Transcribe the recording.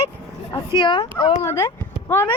Atıyor. Olmadı. Muhammed.